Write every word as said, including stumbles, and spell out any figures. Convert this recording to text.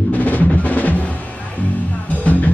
(no speech)